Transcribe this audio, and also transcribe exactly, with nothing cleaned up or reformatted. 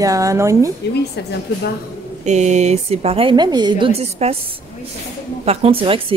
Il y a un an et demi. Et oui, ça faisait un peu bar. Et c'est pareil, même, et d'autres espaces. Par contre, c'est vrai que c'est